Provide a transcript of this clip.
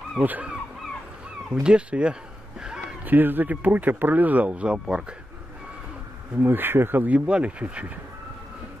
Вот в детстве я через эти прутья пролезал в зоопарк. Мы еще их отгибали чуть-чуть.